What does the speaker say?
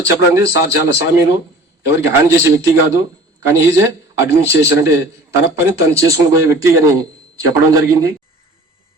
చెప్పడం సార్ చాలా సామీలు, ఎవరికి హాని చేసే వ్యక్తి కాదు, కానీ is a administration, అంటే తన పని తను చేసుకుని పోయే వ్యక్తి అని చెప్పడం జరిగింది.